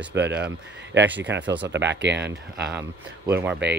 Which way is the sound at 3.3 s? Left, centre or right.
Centre.